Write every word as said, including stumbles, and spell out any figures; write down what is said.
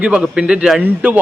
വകുപ്പിന്റെ രണ്ട്.